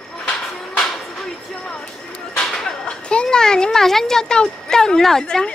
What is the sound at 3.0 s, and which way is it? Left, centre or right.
A child's voice, left.